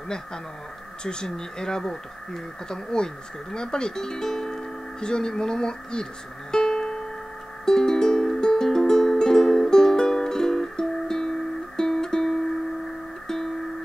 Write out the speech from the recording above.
ね、中心に選ぼうという方も多いんですけれども、やっぱり非常に物もいいですよね。